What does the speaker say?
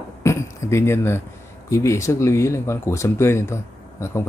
Tuy nhiên là quý vị sức lưu ý liên quan củ sâm tươi này thôi, không.